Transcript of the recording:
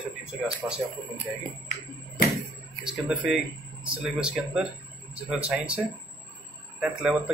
300 के आसपास ही आपको मिल जाएगी। इसके अंदर फिर सिलेबस के अंदर जनरल साइंस है, 10th level तक।